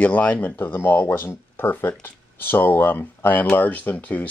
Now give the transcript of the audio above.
The alignment of them all wasn't perfect, so I enlarged them to